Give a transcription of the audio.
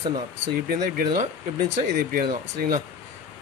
R. So இப்படி இருந்தால் இப்படி எழுதலாம், எப்படி இருந்துச்சுன்னா இது இப்படி எழுதலாம், சரிங்களா?